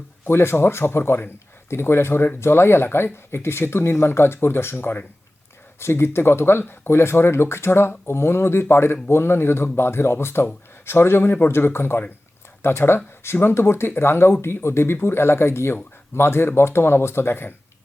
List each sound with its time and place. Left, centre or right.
0.3 s speech: left